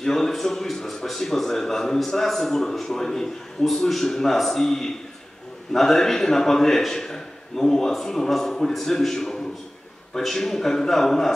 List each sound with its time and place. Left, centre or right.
0.0 s a man's voice: centre